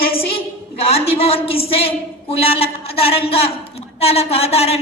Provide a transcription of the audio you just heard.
చేసి గాంధీ భవన్కి ఇస్తే కులాల ఆధారంగా, మతాలకు ఆధారంగా.